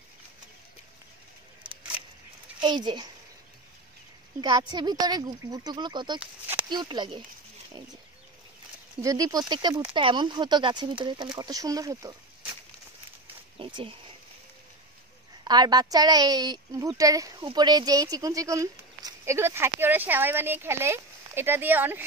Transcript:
এই যে গাছের ভিতরে ভুট্টাগুলো কত কিউট লাগে। এই যে যদি প্রত্যেকটা ভুট্টা এমন হতো গাছের ভিতরে তাহলে কত সুন্দর হতো। এই যে আর বাচ্চারা এই ভুট্টার উপরে যেই চিকন চিকন এগুলো থাকে ওরা সেমাই বানিয়ে খেলে, এটা দিয়ে অনেক।